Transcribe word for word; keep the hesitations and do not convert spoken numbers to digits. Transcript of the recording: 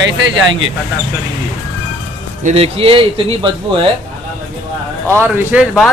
कैसे जाएंगे? ये देखिए, इतनी बदबू है और विशेष बात।